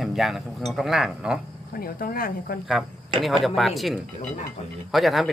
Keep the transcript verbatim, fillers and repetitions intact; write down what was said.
อย่างนะครับคือเราต้องล่างเนาะ ข้าวเหนียวต้องล่างให้ก่อน ครับตอนนี้เขาจะปาดชิ้น ลงน้ำก่อน เขาจะทำเป็น